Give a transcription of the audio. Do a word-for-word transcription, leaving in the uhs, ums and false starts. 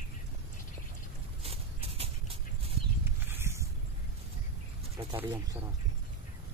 Kita cari yang besar Mas.